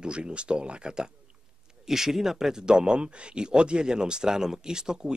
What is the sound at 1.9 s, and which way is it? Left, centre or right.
Speech, centre.